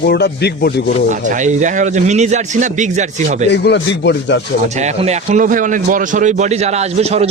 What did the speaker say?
গরুটা big body গরু। আচ্ছা, এই দেখা গেল যে মিনি জার্সি না বিগ জার্সি হবে? এইগুলো big body jersey হবে। আচ্ছা, এখনো ভাই অনেক বড় সড়োই বডি, যারা আসবে।